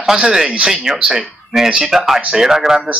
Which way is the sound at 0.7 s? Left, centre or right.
Centre.